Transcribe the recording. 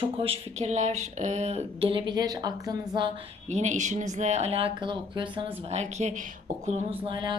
Çok hoş fikirler gelebilir aklınıza. Yine işinizle alakalı okuyorsanız belki okulunuzla alakalı.